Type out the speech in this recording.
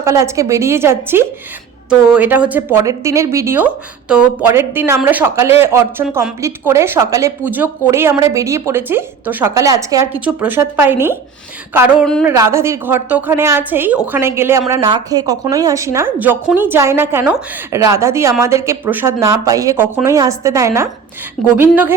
সকালে আজকে বেরিয়ে যাচ্ছি। তো এটা হচ্ছে পরের দিনের ভিডিও। তো পরের দিন আমরা সকালে অর্চন কমপ্লিট করে সকালে পুজো করেই আমরা বেরিয়ে পড়েছি। তো সকালে আজকে আর কিছু প্রসাদ পাইনি, কারণ রাধাদির ঘর তো ওখানে আছেই, ওখানে গেলে আমরা না খেয়ে কখনোই আসি না। যখনই যাই না কেন রাধাদি আমাদেরকে প্রসাদ না পাইয়ে কখনোই আসতে দেয় না। গোবিন্দ।